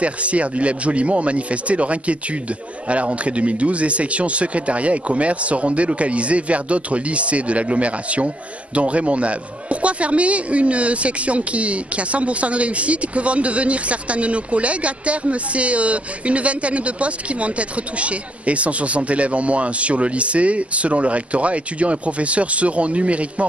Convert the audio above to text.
Tertiaire du LEP Jolimont ont manifesté leur inquiétude. À la rentrée 2012, les sections secrétariat et commerce seront délocalisées vers d'autres lycées de l'agglomération, dont Raymond-Nave. Pourquoi fermer une section qui a 100% de réussite? Que vont devenir certains de nos collègues? À terme, c'est une vingtaine de postes qui vont être touchés. Et 160 élèves en moins sur le lycée. Selon le rectorat, étudiants et professeurs seront numériquement